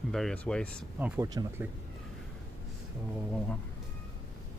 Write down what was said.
In various ways, unfortunately. So.